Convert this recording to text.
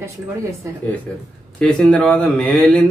టెస్టులు కూడా చేశారు. చేసిన తర్వాత మేము వెళ్ళింది.